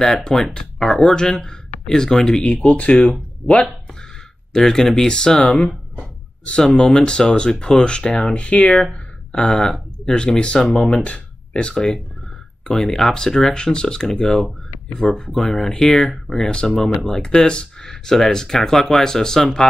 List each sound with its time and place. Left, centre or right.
0.0 s speech: centre
2.4 s speech: left
4.6 s speech: centre
5.4 s speech: left
6.6 s speech: centre
9.3 s speech: centre
11.1 s a sound: left
11.7 s speech: centre